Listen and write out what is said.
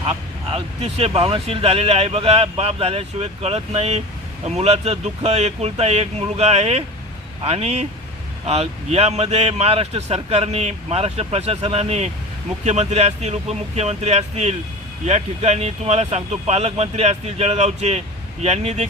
अतिशय भावनाशील झालेले आहे. बघा, बाप झाल्याशिवाय कळत नाही मुलाचं दुःख. एकुलता एक मुलगा आहे आणि यामध्ये महाराष्ट्र सरकारने, महाराष्ट्र प्रशासनाने, मुख्यमंत्री असतील, उपमुख्यमंत्री असतील, या ठिकाणी तुम्हाला सांगतो पालकमंत्री असतील जळगावचे, यांनी देखील.